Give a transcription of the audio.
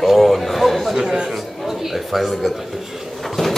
Oh no. I finally got the picture.